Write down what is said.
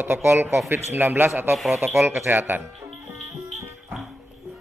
Protokol COVID-19 atau protokol kesehatan.